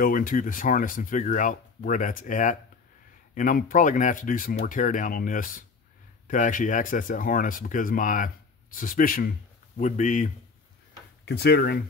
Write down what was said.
Go into this harness and figure out where that's at. And I'm probably gonna have to do some more teardown on this to actually access that harness, because my suspicion would be, considering